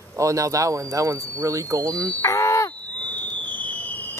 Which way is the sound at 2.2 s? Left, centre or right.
Left.